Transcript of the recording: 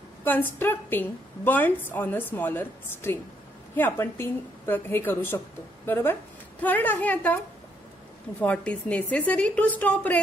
Constructing bunds on a smaller stream. हे आपण तीन हे करू शकतो, बरोबर? थर्ड आहे आता, what is necessary to stop.